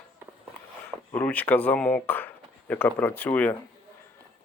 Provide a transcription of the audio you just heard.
Ручка замок, яка працює.